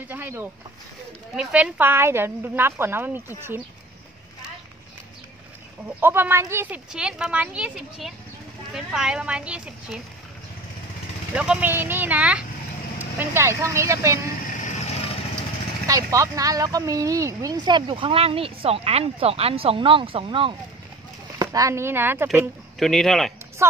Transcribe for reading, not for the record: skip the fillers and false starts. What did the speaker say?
จะให้ดู มีเฟรนช์ฟรายเดี๋ยวดูนับก่อนนะว่ามีกี่ชิ้น โอ้โหประมาณ 20 ชิ้น ประมาณ 20 ชิ้น เฟรนช์ฟรายประมาณ 20 ชิ้น แล้วก็มีนี่นะ เป็นไก่ช่องนี้จะเป็นไก่ป๊อปนะ แล้วก็มีนี่วิงเซฟอยู่ข้างล่างนี่สองอันสองอันสองน่องสองน่อง แล้วอันนี้นะจะเป็น ชุดนี้เท่าไหร่